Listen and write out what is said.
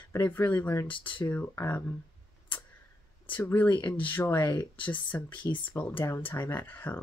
But I've really learned to really enjoy just some peaceful downtime at home.